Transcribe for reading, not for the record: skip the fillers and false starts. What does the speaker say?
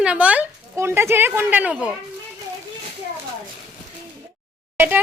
না বল, কোনটা ছেড়ে কোনটা নেবো? এটা।